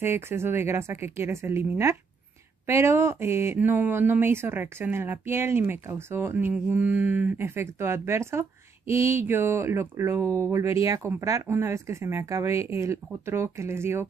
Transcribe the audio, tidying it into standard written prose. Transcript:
Exceso de grasa que quieres eliminar. Pero no me hizo reacción en la piel ni me causó ningún efecto adverso. Y yo lo volvería a comprar una vez que se me acabe el otro que les digo.